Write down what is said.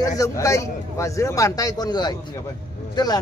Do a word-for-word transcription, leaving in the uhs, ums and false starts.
Giữa giống cây và giữa bàn tay con người, tức là.